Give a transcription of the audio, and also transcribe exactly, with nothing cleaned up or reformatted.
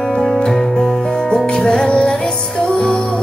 Och kvällen är stor.